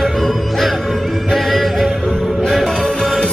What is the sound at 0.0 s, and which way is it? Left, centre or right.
Music, centre.